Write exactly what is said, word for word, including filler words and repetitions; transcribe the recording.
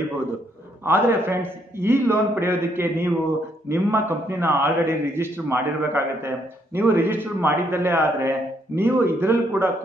ಪಡಿಬೋದು. ಆದರೆ ಫ್ರೆಂಡ್ಸ್, ಈ ಲೋನ್ ಪಡೆಯೋದಕ್ಕೆ ನೀವು ನಿಮ್ಮ ಕಂಪ್ನಿನ ಆಲ್ರೆಡಿ ರಿಜಿಸ್ಟರ್ ಮಾಡಿರಬೇಕಾಗತ್ತೆ. ನೀವು ರಿಜಿಸ್ಟರ್ ಮಾಡಿದ್ದಲ್ಲೇ ಆದರೆ ನೀವು ಇದರಲ್ಲಿ ಕೂಡ.